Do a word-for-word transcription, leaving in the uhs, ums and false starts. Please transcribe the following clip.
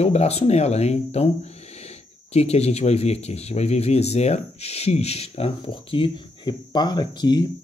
O braço nela, hein? Então, o que que a gente vai ver aqui? A gente vai ver V zero x, tá? Porque repara que